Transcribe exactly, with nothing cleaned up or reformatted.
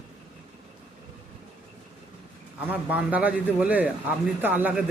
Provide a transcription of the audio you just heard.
আমার বান্দারা যদি বলে আপনি তো আল্লাহকে।